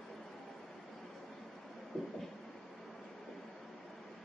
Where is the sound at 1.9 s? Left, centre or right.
Centre.